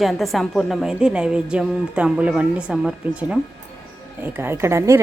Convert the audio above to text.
అంతా సంపూర్ణమైంది. నైవేద్యం, తాంబూలం అన్నీ సమర్పించినాం. ఇక ఇక్కడ అన్నీ.